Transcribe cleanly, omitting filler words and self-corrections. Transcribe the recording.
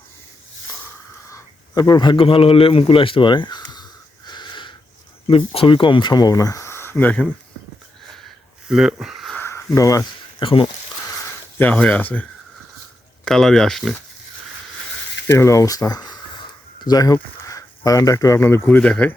তারপর ভাগ্য ভালো হলে মুকুল আসতে পারে, কিন্তু খুবই কম সম্ভাবনা। দেখেন ডগা এখনো ইয়া হয়ে আছে, কালারই আসেনি। এই হলো অবস্থা। তো যাই হোক, বাগানটা একটু আপনাদের ঘুরে দেখাই।